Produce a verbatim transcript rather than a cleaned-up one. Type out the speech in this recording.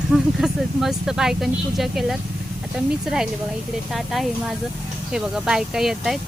कसं मस्त बायकांनी पूजा केल्यात. आता मीच राहिले बघा. इकडे ताट आहे माझं. हे बघा, बायका येत आहेत.